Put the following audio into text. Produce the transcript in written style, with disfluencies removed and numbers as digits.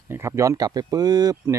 นี่ครับย้อนกลับไปปุ๊บ